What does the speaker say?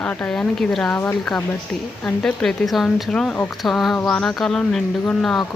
ఆ టయానికి ఇది రావాలి కాబట్టి. అంటే ప్రతి సంవత్సరం ఒక వానాకాలం నిండుగున్న ఆకు.